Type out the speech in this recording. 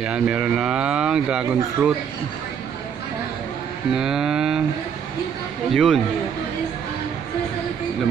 Yan, meron ng dragon fruit na yun.